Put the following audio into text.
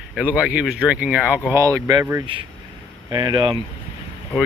It looked like he was drinking an alcoholic beverage. And we